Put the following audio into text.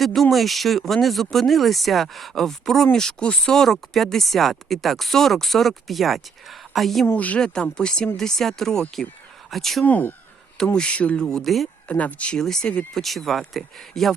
Думаю, що вони зупинилися в проміжку 40-50, і так, 40-45, а їм уже там по 70 років. А чому? Тому що люди навчилися відпочивати. Я